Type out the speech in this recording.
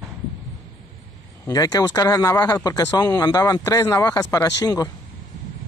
Y hay que buscar esas navajas porque andaban tres navajas para shingle.